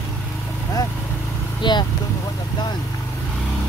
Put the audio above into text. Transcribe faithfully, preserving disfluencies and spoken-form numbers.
Huh? Yeah. Don't know what they've done.